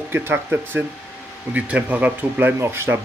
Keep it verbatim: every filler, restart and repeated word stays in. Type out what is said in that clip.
Hochgetaktet sind und die Temperatur bleiben auch stabil.